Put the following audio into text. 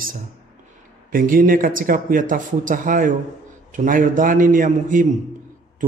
Pengine katika kuyatafuta hayo tunayodhani ni ya muhimu,